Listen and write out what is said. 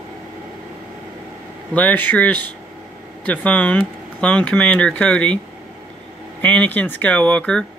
Lashris Defone, Clone Commander Cody, Anakin Skywalker,